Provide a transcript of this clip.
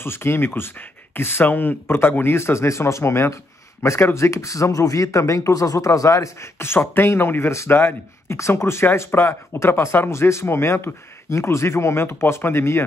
Químicos, que são protagonistas nesse nosso momento. Mas quero dizer que precisamos ouvir também todas as outras áreas que só tem na universidade e que são cruciais para ultrapassarmos esse momento, inclusive o momento pós-pandemia.